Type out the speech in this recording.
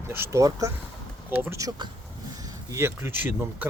Шторка, ковричок, є ключі домкрат.